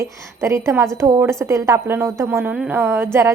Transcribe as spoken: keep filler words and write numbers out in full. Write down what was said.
तर इथं माझं थोडंसं तेल तापलं नव्हतं म्हणून जरा.